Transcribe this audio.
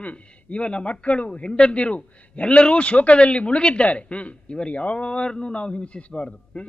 ಇವನ ಮಕ್ಕಳು, ಹೆಂಡಂದಿರು ಎಲ್ಲರೂ ಶೋಕದಲ್ಲಿ ಮುಳುಗಿದ್ದಾರೆ. ಇವರು ಯಾರನ್ನೂ ನಾವು ಹಿಂಸಿಸಬಾರದು.